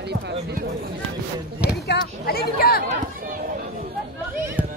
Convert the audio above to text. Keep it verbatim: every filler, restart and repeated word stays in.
Allez Lucas, allez Lucas.